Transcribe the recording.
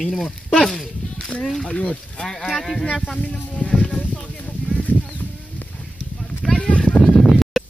Me no more. Bus! Can't teach me from me no more.